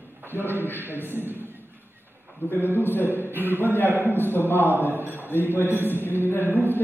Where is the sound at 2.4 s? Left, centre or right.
Left.